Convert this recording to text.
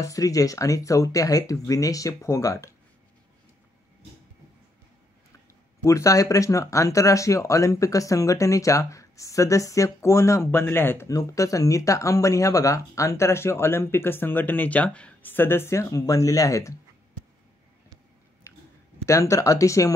श्रीजेश आणि चौथे आहेत विनेश फोगाट. पुढचा आहे प्रश्न, आंतरराष्ट्रीय ऑलिम्पिक संघटनेच्या सदस्य कोण बनले आहेत? नुकतंच नीता अंबानी ह्या बघा आंतरराष्ट्रीय ऑलिम्पिक संघटनेच्या सदस्य बनलेल्या आहेत. त्यानंतर अतिशय